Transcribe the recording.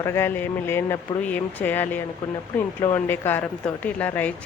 కూరగాయలు ఏమి లేనప్పుడు ఏం చేయాలి అనుకున్నప్పుడు ఇంట్లో వండే కారంతో ఇలా రైస్.